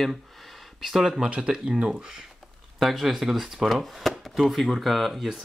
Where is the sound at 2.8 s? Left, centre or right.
Centre.